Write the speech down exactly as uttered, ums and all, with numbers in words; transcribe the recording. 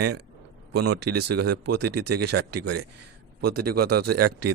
পনেরোটি লিচু গাছের প্রতিটি থেকে ষাটটি করে, প্রতিটি কথা হচ্ছে একটি।